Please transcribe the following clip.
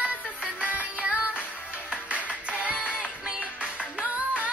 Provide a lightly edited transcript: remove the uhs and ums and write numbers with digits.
させないよ。 Take me.